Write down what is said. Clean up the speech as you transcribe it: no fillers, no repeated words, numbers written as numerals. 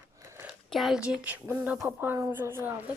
Gelecek. Bunu da papağanımıza özel aldık.